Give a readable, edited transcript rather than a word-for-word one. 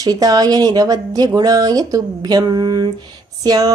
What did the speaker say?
श्रिताय निरवद्य गुणाय तुभ्यं।